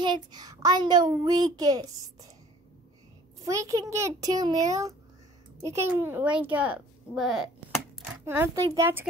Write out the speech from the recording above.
Hits on the weakest. If we can get 2 mil, we can rank up, but I don't think that's